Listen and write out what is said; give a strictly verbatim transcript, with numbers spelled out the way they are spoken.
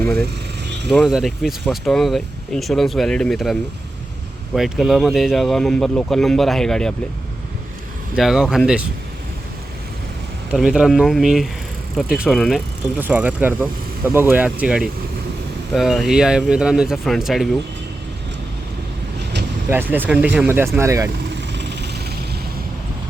मध्ये दोन हजार एकवीस फर्स्ट ऑनर आहे, इन्शुरन्स व्हॅलिड मित्रांनो. व्हाईट कलरमध्ये जळगाव number, local number आहे गाडी आपले, जळगाव खानदेश. तर मित्रांनो, मी प्रतीक सोनवणे तुमचं स्वागत करतो. तर बघूया आजची गाडी. तर ही आहे मित्रांनो याचा front side view. क्रॅचलेस कंडिशनमध्ये असणार आहे गाडी.